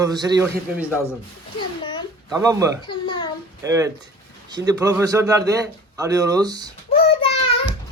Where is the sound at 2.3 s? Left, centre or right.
Centre.